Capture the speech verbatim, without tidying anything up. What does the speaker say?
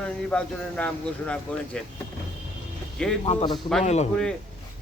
নির্বাচনের নাম ঘোষণা করেছেন। যেহেতু বাজিতপুরে।